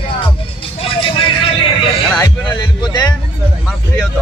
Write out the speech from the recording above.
అయిపోయిన వెళ్ళిపోతే మనం ఫ్రీ అవుతాం.